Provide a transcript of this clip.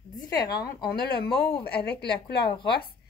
Différentes. On a le mauve avec la couleur rose.